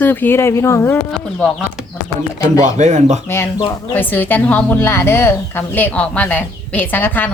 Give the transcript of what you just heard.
ซื้อผีได้พี่น้องเอ้ย เอาเพิ่นบอกเนาะเพิ่นบอก เพิ่นบอกเลยแม่นบ่ แม่น บอกเลย ไปซื้อจันหอมบุญลาเด้อคำเลขออกมาแล้วไปเฮ็ดสังฆทาน